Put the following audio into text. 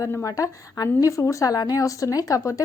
అన్నమాట. అన్ని ఫ్రూట్స్ అలానే వస్తున్నాయి. కాకపోతే.